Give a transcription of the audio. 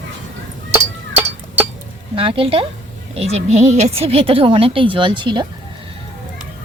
নারকেলটা এই যে ভেঙে গেছে, ভেতরে অনেকটাই জল ছিল।